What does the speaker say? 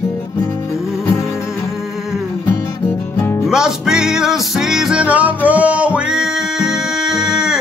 Must be the season of the witch.